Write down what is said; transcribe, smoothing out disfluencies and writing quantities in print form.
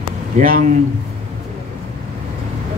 Yang.